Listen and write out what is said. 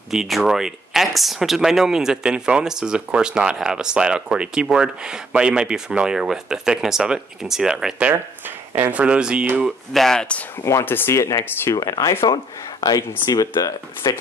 The Droid X, which is by no means a thin phone. This does of course not have a slide-out QWERTY keyboard, but you might be familiar with the thickness of it. You can see that right there. And for those of you that want to see it next to an iPhone, you can see what the thickness